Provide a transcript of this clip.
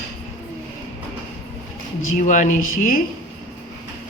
जीवानिशी.